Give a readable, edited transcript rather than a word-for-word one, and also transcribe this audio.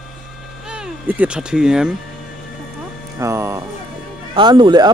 I ti tha thin em? A nu leh a.